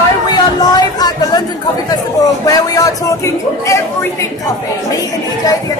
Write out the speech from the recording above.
We are live at the London Coffee Festival where we are talking everything coffee. Me and EJ, the